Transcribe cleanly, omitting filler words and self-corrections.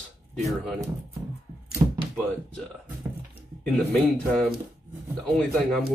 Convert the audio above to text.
deer hunting. But in the meantime, the only thing I'm